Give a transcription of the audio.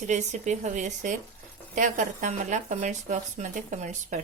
Recipe हवी असेल त्याकरता मला कमेंट्स बॉक्समध्ये कमेंट्स पाठवा.